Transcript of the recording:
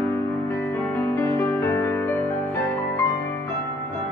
(no speech)